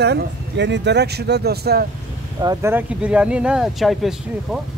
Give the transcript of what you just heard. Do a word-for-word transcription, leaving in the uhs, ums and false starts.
یعنی درک شده دوستا، درک بریانی نه، چای پیستری خو.